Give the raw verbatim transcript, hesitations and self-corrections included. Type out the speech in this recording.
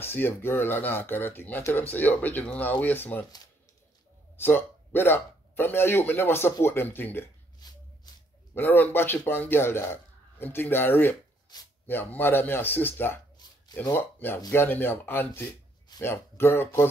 Save girl and all kind of thing. I tell them, say, yo, Bridget, you not waste, man. So, brother, from me a youth, me never support them thing there. Me no run battery pan girl, dog. Them thing that I rape. Me have mother, me have sister. You know, me have granny, me have auntie, me have girl cousin.